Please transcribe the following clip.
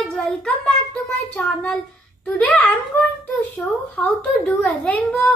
Welcome back to my channel. Today I am going to show how to do a rainbow.